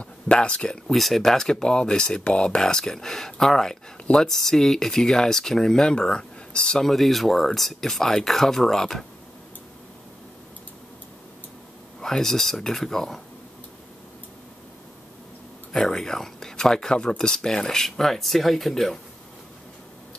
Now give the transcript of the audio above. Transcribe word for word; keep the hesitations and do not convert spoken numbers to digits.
Basket. We say basketball, they say ball basket. All right, let's see if you guys can remember some of these words if I cover up. Why is this so difficult? There we go. If I cover up the Spanish. All right, see how you can do.